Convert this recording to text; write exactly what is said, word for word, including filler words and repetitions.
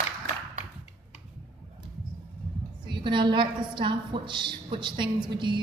So you're going to alert the staff, which, which things would you